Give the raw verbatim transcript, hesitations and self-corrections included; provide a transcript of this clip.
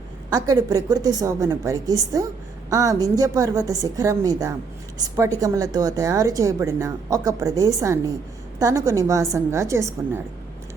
అక్కడి ప్రకృతి శోభను పరికిస్తూ ఆ వింధ్యపర్వత శిఖరం మీద స్ఫటికములతో తయారు చేయబడిన ఒక ప్రదేశాన్ని తనకు నివాసంగా చేసుకున్నాడు.